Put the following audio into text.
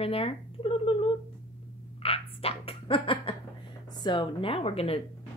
And there. Ah, stuck. So now we're gonna